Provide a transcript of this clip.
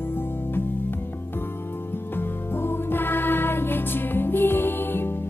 오 나의 주님.